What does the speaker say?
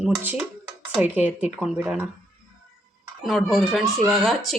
ಮುಚ್ಚಿ ಸೈಡ್ಗೆ ಎತ್ತಿಟ್ಕೊಂಡು ಬಿಡೋಣ. ನೋಡ್ಬೋದು ಫ್ರೆಂಡ್ಸ್, ಇವಾಗ.